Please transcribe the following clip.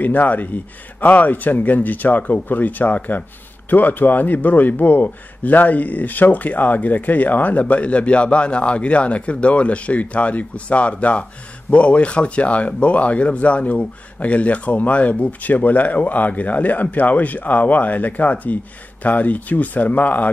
ناره. ئای چەند گەنجی چاکە و کوڕی چاکە، تۆ ئەتوانی بڕۆی بۆ لای شەوقی ئاگرەکەی ئەوان لە بیابانە ئاگریانە کردەوە لە شەوی تاریک و ساردا، بۆ ئەوەی خەڵکی بەو ئاگرە بزانێ و ئەگەر لێقەومایە بوو بچێ بۆ لای ئەو ئاگرە. ئەلێ ئەم پیاوەیش ئاوایە لە کاتی تاریکی و سەرما.